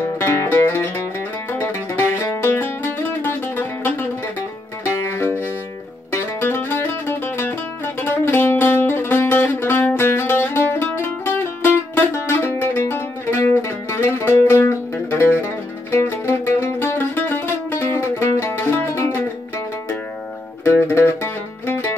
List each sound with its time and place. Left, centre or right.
0.2 s music: left
2.5 s music: left
5.0 s music: left
20.6 s music: left